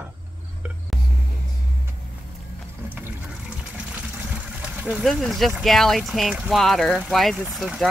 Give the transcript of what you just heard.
So this is just galley tank water. Why is it so dark?